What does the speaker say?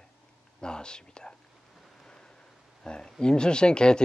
나왔습니다. 네, 임술생